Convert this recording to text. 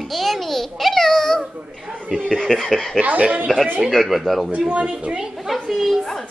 Annie, hello. That's a good one. That'll make a good Do you want a film. drink? Puppies.